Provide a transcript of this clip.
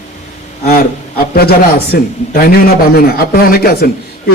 আর আপনারা যারা আছেন, ডাইনেও না বামে না, আপনারা অনেকে আছেন।